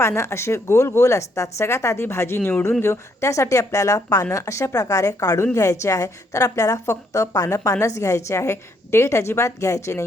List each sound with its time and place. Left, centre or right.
0.2 s speech: left
2.4 s speech: left
2.8 s a woman's voice: left